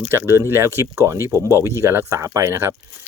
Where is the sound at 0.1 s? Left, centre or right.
Right.